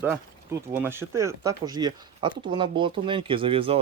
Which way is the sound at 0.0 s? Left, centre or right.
Centre.